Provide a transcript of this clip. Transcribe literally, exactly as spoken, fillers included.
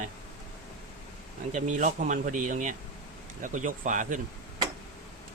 มันจะมีล็อกของมันพอดีตรงเนี้ย แล้วก็ยกฝาขึ้น